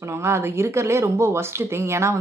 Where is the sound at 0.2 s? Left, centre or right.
Right.